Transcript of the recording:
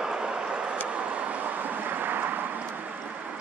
(no speech)